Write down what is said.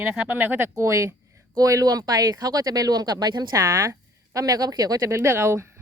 นี่นะคะป้าแมวก็จะโกยโกยรวมไปเขาก็จะไปรวมกับใบช้ำฉาป้าแมวก็ป้าเขียวก็จะไปเลือกเอา